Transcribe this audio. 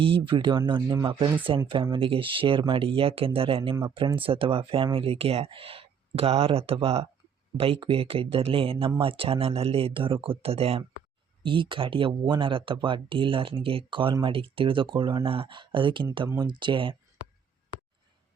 ಈ ವಿಡಿಯೋವನ್ನು ನಿಮ್ಮ ಫ್ರೆಂಡ್ಸ್ ಆ್ಯಂಡ್ ಫ್ಯಾಮಿಲಿಗೆ ಶೇರ್ ಮಾಡಿ. ಯಾಕೆಂದರೆ ನಿಮ್ಮ ಫ್ರೆಂಡ್ಸ್ ಅಥವಾ ಫ್ಯಾಮಿಲಿಗೆ ಕಾರ್ ಅಥವಾ ಬೈಕ್ ಬೇಕಿದ್ದಲ್ಲಿ ನಮ್ಮ ಚಾನಲಲ್ಲಿ ದೊರಕುತ್ತದೆ. ಈ ಗಾಡಿಯ ಓನರ್ ಅಥವಾ ಡೀಲರ್ನಿಗೆ ಕಾಲ್ ಮಾಡಿ ತಿಳಿದುಕೊಳ್ಳೋಣ. ಅದಕ್ಕಿಂತ ಮುಂಚೆ.